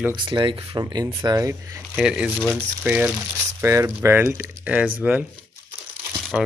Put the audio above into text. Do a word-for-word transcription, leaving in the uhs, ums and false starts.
Looks like from inside. Here is one spare spare belt as well.